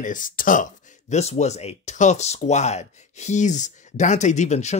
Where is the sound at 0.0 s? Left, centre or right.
Left.